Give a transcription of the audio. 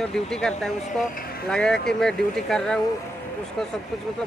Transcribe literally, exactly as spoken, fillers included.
Duty करता है उसको लगेगा कि मैं ड्यूटी कर रहा हूँ, उसको सब कुछ मतलब।